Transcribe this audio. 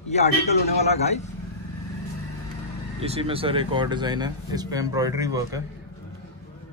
ये आर्टिकल होने वाला गाइस। इसी में सर एक और डिज़ाइन है, इस पे एम्ब्रॉयडरी वर्क है।